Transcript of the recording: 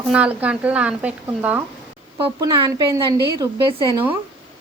4 గంటలు నానబెట్టుకుందాం. పప్పు నానిపోయిందండి, రుబ్బేసాను.